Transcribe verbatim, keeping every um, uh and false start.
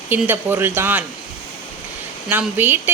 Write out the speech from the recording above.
இந்த பொருள்தான். நம் வீட்டை.